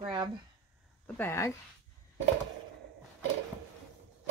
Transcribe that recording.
Grab the bag.